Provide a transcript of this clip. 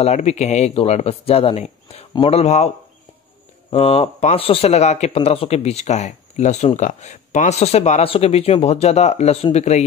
लाट बिके हैं, एक दो लाट बस, ज़्यादा नहीं। मॉडल भाव 500 से लगा के 1500 के बीच का है लहसुन का। 500 से 1200 के बीच में बहुत ज़्यादा लहसुन बिक रही है।